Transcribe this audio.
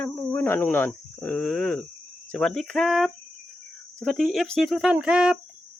โอ้ย นอนลูกนอน เออ สวัสดีครับ สวัสดี FC ทุกท่านครับ